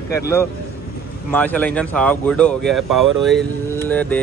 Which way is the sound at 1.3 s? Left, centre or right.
Centre.